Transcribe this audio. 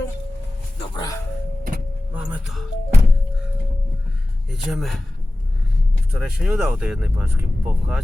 Dobra, mamy to. Jedziemy. Wczoraj się nie udało tej jednej paczki popchać.